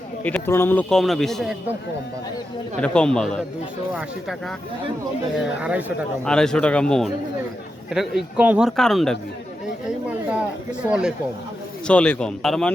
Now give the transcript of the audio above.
এটা তুলনামূলক কম না বেশি? একদম কম বাজার। এটা কম বাজার। 280 টাকা, 250 টাকা। 250 টাকা মন। এটা এই কম হওয়ার কারণটা কি? এই মালটা চলে কম। চলে কম, তার মানে।